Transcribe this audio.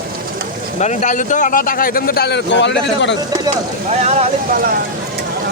মানে ডাইল তো আমরা টাকা একদম তো ডাইলের কোয়ালিটি করা।